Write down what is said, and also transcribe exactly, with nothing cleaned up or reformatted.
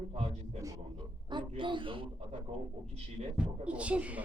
Tacizde bulundu. Bunu duyan Davut Atakov o kişiyle sokak İçin. ortasında.